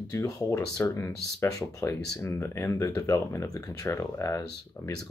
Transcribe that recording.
Do hold a certain special place in the development of the concerto as a musical.